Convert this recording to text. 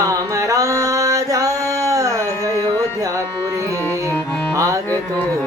राम राजा अयोध्यापुरी आगतो।